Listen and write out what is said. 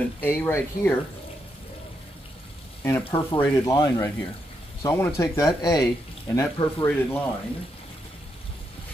An A right here and a perforated line right here. So I want to take that A and that perforated line.